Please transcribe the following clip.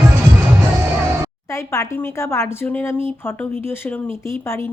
তাই party makeup 8 জনের আমি ফটো ভিডিও সেরম নিতেই পারিনি।